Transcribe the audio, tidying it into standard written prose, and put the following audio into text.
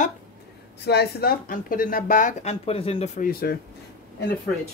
Slice it up and put it in a bag and put it in the freezer, in the fridge.